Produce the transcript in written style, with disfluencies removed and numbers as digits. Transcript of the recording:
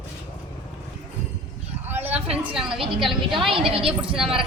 அவ்வளோதான் ஃப்ரெண்ட்ஸ், நாங்கள் வீட்டுக்கு கிளம்பிட்டோம். இந்த வீடியோ பிடிச்சிருந்தா மறக்காம.